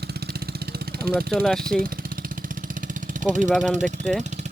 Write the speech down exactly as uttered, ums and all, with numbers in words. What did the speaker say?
আমরা চলে আসছি কপি বাগান দেখতে।